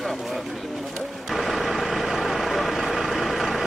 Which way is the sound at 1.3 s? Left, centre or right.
Centre.